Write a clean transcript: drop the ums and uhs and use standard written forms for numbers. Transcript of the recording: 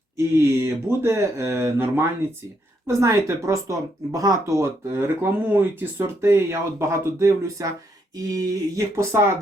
І буде нормальні ці. Ви знаєте, просто багато от рекламують ті сорти, я от багато дивлюся, і їх посадиш.